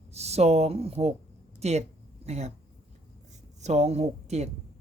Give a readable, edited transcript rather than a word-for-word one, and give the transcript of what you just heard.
267นะครับ267